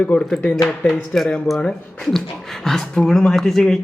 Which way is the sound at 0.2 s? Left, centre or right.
Centre.